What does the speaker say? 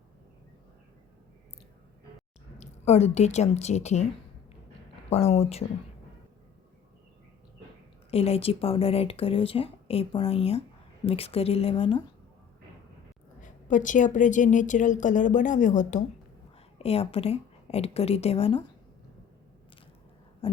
અડધી ચમચીથી પણ ઓછું ઇલાયચી પાવડર એડ કર્યો છે, એ પણ અહીંયા મિક્સ કરી લેવાનો. પછી આપણે જે નેચરલ કલર બનાવ્યો હતો એ આપણે એડ કરી દેવાનો.